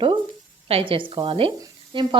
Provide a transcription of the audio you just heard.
Fry చేసుకోవాలి. నేను.